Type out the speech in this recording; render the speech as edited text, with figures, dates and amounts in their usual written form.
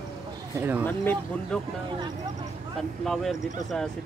Hello. Man-made bundok ng sunflower dito sa.